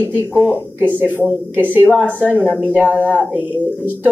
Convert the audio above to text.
Que se basa en una mirada histórica.